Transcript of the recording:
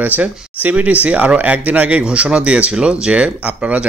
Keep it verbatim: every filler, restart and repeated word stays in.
রয়েছে। সিবিডিসি আরও একদিন আগেই ঘোষণা দিয়েছিল যে আপনারা।